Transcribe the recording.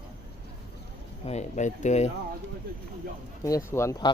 ไม้ใบเตย นี่สวนผัก